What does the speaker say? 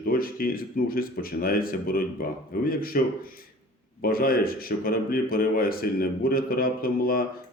Точки, зіткнувшись, починається боротьба. Ви, якщо бажаєш, що кораблі пориває сильна буря, то раптом мла.